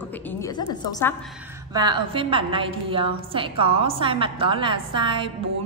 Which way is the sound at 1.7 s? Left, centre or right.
Centre.